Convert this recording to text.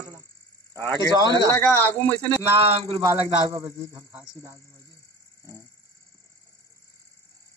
आगे। खिंचवाओ ना। लगा आगू में से। नाम गुरु बालक दास बाबा जी, घासीदास बाबा जी।